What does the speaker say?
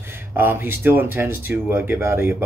He still intends to give out a